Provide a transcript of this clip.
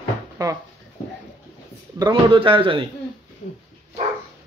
ആ ഡ്രം എടുത്ത് ചായ വെച്ചാ നീ?